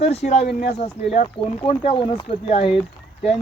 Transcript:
शिराविन्यास असलेल्या कोणकोणत्या वनस्पती आहेत?